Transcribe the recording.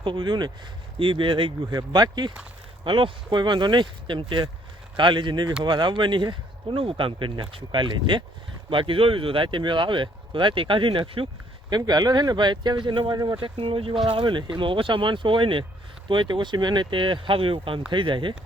ખોલું ને એ બે રહી ગયું છે બાકી. હાલો, કોઈ વાંધો નહીં, કેમ કે કાલે જે નવી હવાર આવવાની છે તો નવું કામ કરી નાખશું કાલે તે. બાકી જોયું તો રાતે મેળ આવે તો રાતે કાઢી નાખશું. કેમ કે હલો છે ને ભાઈ, અત્યારે જે નવા નવા ટેકનોલોજીવાળા આવે ને એમાં ઓછા માણસો હોય ને તોય તે ઓછી મહેનતે સારું એવું કામ થઈ જાય છે.